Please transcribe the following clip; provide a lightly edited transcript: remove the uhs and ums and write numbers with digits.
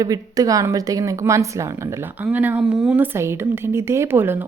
വിട്ട് കാണുമ്പോഴത്തേക്കും നിങ്ങൾക്ക് മനസ്സിലാവുന്നുണ്ടല്ലോ. അങ്ങനെ ആ 3 സൈഡും ഇതേപോലെ ഒന്ന്